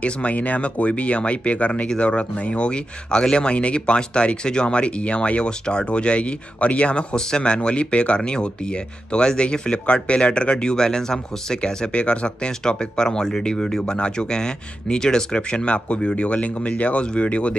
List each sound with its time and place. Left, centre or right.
0.0 s speech: left